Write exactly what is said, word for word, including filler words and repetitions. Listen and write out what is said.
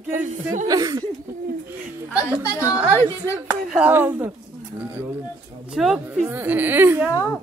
Bakın ben Ay çok fena oldu. Çok pissiniz ya.